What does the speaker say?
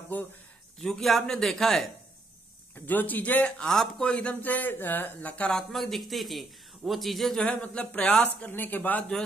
आपको, क्योंकि आपने देखा है जो चीजें आपको एकदम से नकारात्मक दिखती थी वो चीजें जो है मतलब प्रयास करने के बाद जो है।